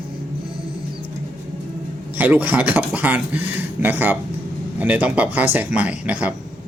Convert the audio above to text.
ให้ลูกค้ากลับบ้าน นะครับ อันนี้ต้องปรับค่าแสกใหม่นะครับ